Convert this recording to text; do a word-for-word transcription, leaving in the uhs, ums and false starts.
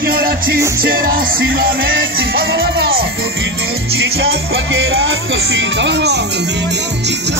Señora chichera, sírvame chicha. Vamos, vamos. Chicha, cualquiera cosita, vamos.